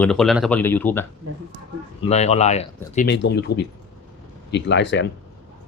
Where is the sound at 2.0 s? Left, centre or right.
Centre.